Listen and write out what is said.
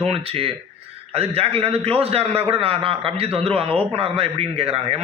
தோணுச்சு. அதுக்கு ஜாக்லின் வந்து க்ளோஸ்டாக இருந்தால் கூட நான் ரஞ்சித் வந்துருவாங்க, ஓப்பனாக இருந்தால் எப்படின்னு கேட்குறாங்க.